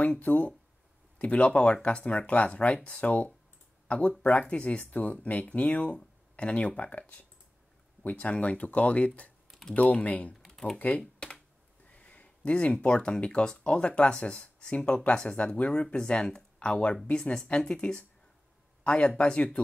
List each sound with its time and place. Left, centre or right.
0.2 s speech: left
9.5 s typing: centre
9.8 s speech: left
10.3 s typing: centre
10.8 s speech: left